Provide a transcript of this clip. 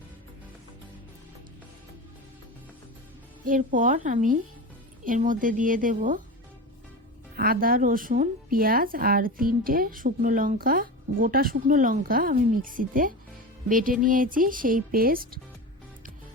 এরপর আমি এর মধ্যে দিয়ে দেব আদা, রসুন, পেঁয়াজ আর 3টে শুকনো লঙ্কা, গোটা শুকনো লঙ্কা আমি মিক্সিতে বেটে নিয়েছি সেই পেস্ট।